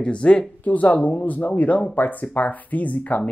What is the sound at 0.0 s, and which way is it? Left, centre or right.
Speech, left.